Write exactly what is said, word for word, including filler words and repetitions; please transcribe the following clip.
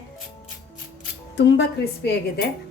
ತುಂಬ ಕ್ರಿಸ್ಪಿಯಾಗಿದೆ.